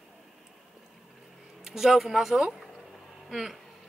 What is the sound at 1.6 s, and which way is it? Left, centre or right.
Speech, centre.